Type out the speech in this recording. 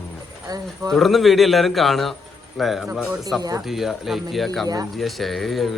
തുടർന്നും വീഡിയോ എല്ലാവരും കാണുക അല്ലേ? നമ്മളെ സപ്പോർട്ട് ചെയ്യുക, ലൈക്ക് ചെയ്യുക, കമന്റ് ചെയ്യുക, ഷെയർ ചെയ്യുക.